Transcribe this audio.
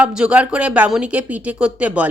সব জোগাড় করে বামুনিকে পিঠে করতে বলে।